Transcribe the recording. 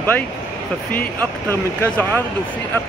دبي، ففي أكتر من كذا عرض وفي أكتر.